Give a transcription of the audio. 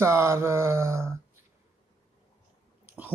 Are.